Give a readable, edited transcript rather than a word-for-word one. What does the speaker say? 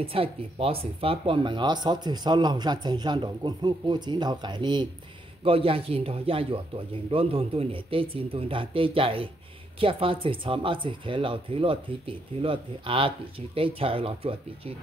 Txhaij tim pov xwm fab poj meem os, xob txwg xob laug zaj txeeg zaj nraum nkuj hnub qub txiv nraug qaim li. Nkauj yaj yig nrog yaj yuam tuam yees nruab ntug ntuj niam teb txiv ntuj nrag teb cai. Khiab fab txwg txhov mab txwg khev laus thwv luaj thwv tim thwv luaj thwv av tim tswv teb chaws los tsuas tim tswv.